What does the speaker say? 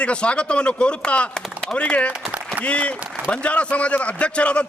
ಈಗ ಸ್ವಾಗತವನ್ನು ಕೋರುತ್ತಾ ಅವರಿಗೆ ಈ ಬಂಜಾರ ಸಮಾಜದ ಅಧ್ಯಕ್ಷರಾದ.